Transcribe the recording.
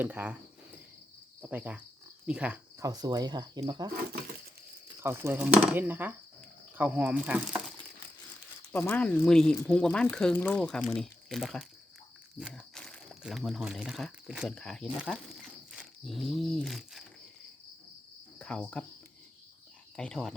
อนๆค่ะ ต่อไปค่ะ นี่ค่ะข้าวสวยค่ะ เห็นไหมคะ ข้าวสวยของเดือนเพ็ญนะคะ ข้าวหอมค่ะ ประมาณมื้อนี้หุงประมาณครึ่งโลค่ะมื้อนี้เห็นปะคะ นี่ค่ะ กำลังหอนๆเลยนะคะเพื่อนๆค่ะเห็นปะคะ นี่ ข้าวกับ ไก่ทอด